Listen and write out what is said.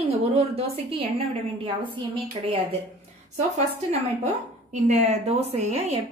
நீங்கள் ஒரு ஒரு தோசைக்கு எண்ணெய் விட வேண்டிய அவசியமே கிடையாது. ஸோ ஃபஸ்ட்டு நம்ம இப்போ இந்த தோசையை